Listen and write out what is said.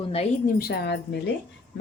ಒಂದು 5 ನಿಮಿಷ ಆದಮೇಲೆ.